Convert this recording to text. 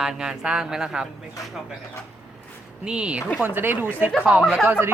งานสร้างไหมล่ะครับ นี่ทุกคนจะได้ดูซิทคอมแล้วก็จะได้